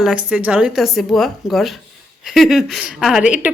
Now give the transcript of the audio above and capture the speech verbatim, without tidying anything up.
লাগছে, ঝাড়ু দিতেছে বুয়া ঘর। আর একটু।